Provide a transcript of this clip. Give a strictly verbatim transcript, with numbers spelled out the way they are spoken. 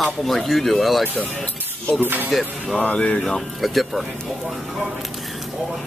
Pop them like you do. I like to poke them and dip. Ah, there you go. A dipper.